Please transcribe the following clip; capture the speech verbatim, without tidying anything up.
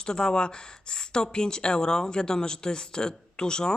Kosztowała sto pięć euro. Wiadomo, że to jest dużo.